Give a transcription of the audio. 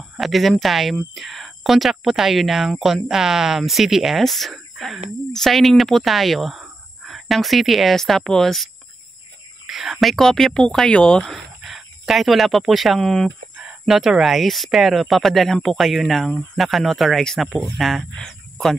At the same time, contract po tayo ng CTS. Signing na po tayo ng CTS. Tapos, may kopya po kayo kahit wala pa po siyang notarized, pero papadalhan po kayo ng naka-notarize na po na contract.